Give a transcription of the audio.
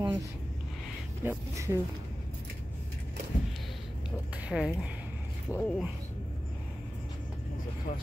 Ones. Yep, two. Okay. Whoa.